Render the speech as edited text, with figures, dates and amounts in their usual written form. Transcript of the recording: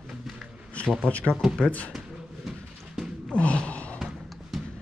Šlapačka, kopec. Oh.